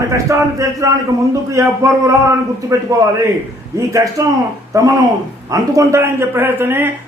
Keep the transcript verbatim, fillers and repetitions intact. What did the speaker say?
కష్టాన్ని తీర్చడానికి ముందుకు ఎవ్వరూ రారని గుర్తుపెట్టుకోవాలి. ఈ కష్టం తమను అంటుకుంటాయని చెప్పేస్తేనే.